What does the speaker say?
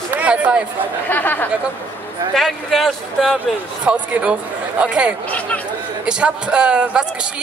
High five. Ja, komm. Danke, dass du da bist. Faust geht hoch. Okay. Ich habe was geschrieben.